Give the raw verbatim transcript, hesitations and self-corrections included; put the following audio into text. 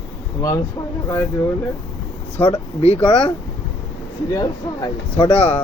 মানুষ ছয়টা করে বলে। ছটা বি করা? সিরিয়াল ছয়। ছটা।